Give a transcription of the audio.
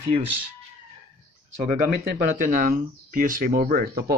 Fuse. So gagamitin pa natin ng fuse remover. Ito po.